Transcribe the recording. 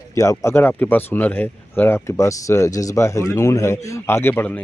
कि आप अगर आपके पास हुनर है, अगर आपके पास जज्बा है, जुनून है आगे बढ़ने।